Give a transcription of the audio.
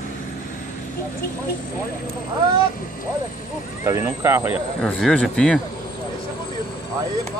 Tá vindo um carro aí, ó. Eu vi o jipinho.